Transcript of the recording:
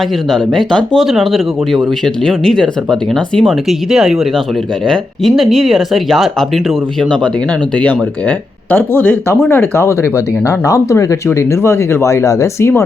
இருந்தாலுமே தற்போது நடந்திருக்கக்கூடிய ஒரு விஷயத்திலையும் நீதியரசர் பார்த்தீங்கன்னா சீமானுக்கு இதே அறிவுரை தான் சொல்லியிருக்காரு. இந்த நீதியரசர் யார் அப்படின்ற ஒரு விஷயம் தான் பார்த்தீங்கன்னா இன்னும் தெரியாம இருக்கு. தற்போது தமிழ்நாடு காவல்துறை பார்த்தீங்கன்னா நாம் தமிழர் கட்சியுடைய நிர்வாகிகள் வாயிலாக சீமான்